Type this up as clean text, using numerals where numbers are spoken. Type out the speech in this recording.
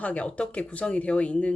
어떻게 구성이 되어 있는.